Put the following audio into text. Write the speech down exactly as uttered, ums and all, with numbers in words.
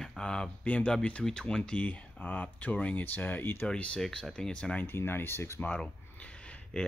Uh, B M W three twenty uh, Touring. It's a E thirty-six. I think it's a nineteen ninety-six model.